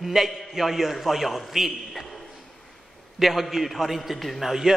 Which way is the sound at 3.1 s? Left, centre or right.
Centre.